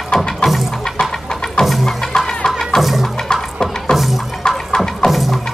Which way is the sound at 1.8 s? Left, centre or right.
Centre.